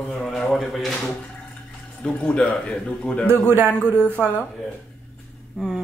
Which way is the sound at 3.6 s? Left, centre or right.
Centre.